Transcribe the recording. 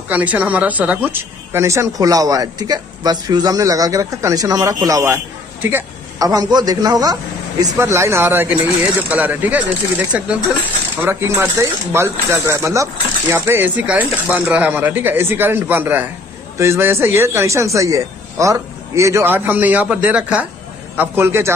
Connection हमारा सारा कुछ कनेक्शन खुला हुआ है, ठीक है। बस फ्यूज हमने लगा के रखा, कनेक्शन हमारा खुला हुआ है, ठीक है। अब हमको देखना होगा इस पर लाइन आ रहा है कि नहीं, ये जो कलर है, ठीक है। जैसे कि देख सकते हो फ्रेंड्स, हमारा किक मारते ही बल्ब जल रहा है, मतलब यहाँ पे एसी करंट बन रहा है हमारा, ठीक है, एसी करंट बन रहा है। तो इस वजह से ये कनेक्शन सही है। और ये जो अर्थ हमने यहाँ पर दे रखा है, आप खोल के।